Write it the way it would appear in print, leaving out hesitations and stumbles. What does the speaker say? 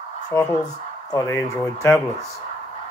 Throttles on Android tablets.